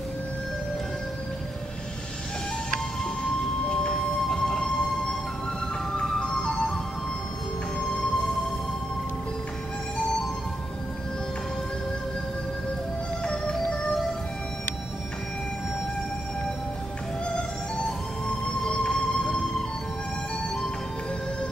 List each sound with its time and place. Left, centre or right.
3.6 s music: centre
5.9 s music: centre
13.2 s music: centre
17.8 s music: centre